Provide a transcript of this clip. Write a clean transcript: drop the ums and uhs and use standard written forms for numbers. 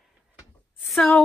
So